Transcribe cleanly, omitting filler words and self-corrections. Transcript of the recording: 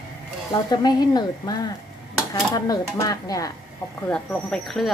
เราจะไม่ให้หนืดมากนะคะ ถ้าหนืดมากเนี่ยเอาเผือกลงไปเคลือบ